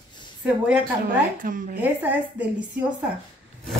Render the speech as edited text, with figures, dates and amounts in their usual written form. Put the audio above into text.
Cebolla cambray. Esa es deliciosa.